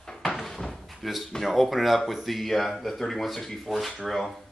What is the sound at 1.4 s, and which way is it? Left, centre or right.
Speech, centre.